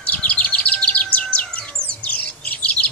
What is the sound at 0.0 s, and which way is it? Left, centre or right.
Chirp, centre.